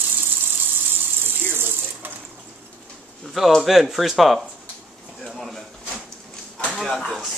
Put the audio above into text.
Computer birthday card. Oh, Vin, freeze pop. Yeah, I'm on it, man. I got this.